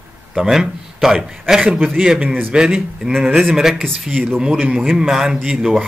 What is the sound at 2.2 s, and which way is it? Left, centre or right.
Speech, right.